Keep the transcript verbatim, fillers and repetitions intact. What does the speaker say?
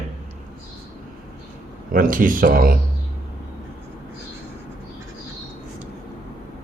วันที่สอง